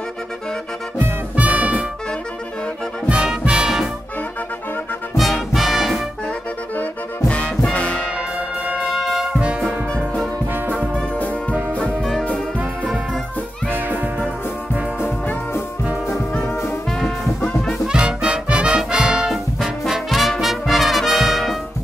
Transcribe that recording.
(no speech)